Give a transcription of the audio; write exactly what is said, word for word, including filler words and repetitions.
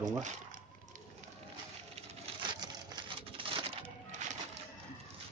करूँगा।